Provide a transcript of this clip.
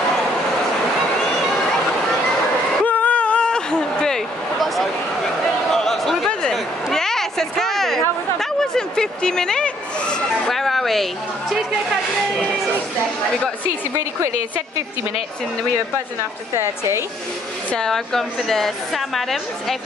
Boo. We're buzzing. Yes, let's go. That wasn't 50 minutes. Where are we? Cheesecake Factory. We got seated really quickly. It said 50 minutes and we were buzzing after 30. So I've gone for the Sam Adams.